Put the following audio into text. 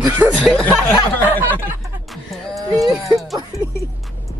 Funny.